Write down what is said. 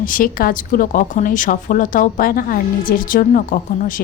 সে কাজগুলো কখনোই সফলতাও পায় না, আর নিজের জন্য কখনো সে।